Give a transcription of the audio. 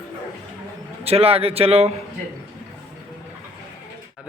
चलो आगे चलो।